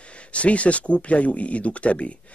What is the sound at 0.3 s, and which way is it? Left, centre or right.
A man's voice, left.